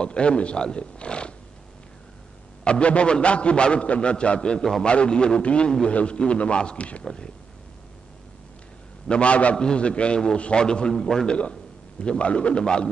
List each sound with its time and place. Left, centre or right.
0.0 s a man's voice: left
2.6 s a man's voice: left
9.0 s a man's voice: left
12.0 s a man's voice: left